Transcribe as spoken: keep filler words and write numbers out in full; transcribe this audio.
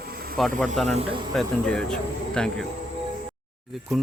పాటుపడతానంటే ప్రయత్నం చేయవచ్చు. Thank you. ఇది.